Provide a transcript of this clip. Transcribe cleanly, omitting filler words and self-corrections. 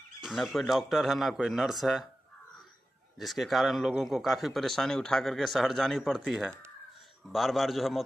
न कोई डॉक्टर है, ना कोई नर्स है, जिसके कारण लोगों को काफ़ी परेशानी उठा करके शहर जानी पड़ती है। बार बार जो है।